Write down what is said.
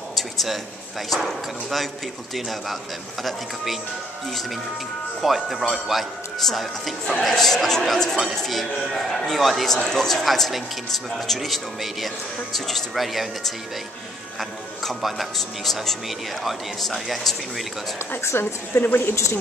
Twitter, Facebook, and although people do know about them, I don't think I've been using them in quite the right way. So I think from this I should be able to find a few new ideas and thoughts of how to link in some of my traditional media, such as the radio and the TV, and combine that with some new social media ideas. So yeah, it's been really good. Excellent. It's been a really interesting